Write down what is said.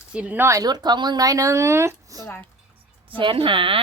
สิน้อยรุดของมึงน้อยหนึง ตัวไหน 150,000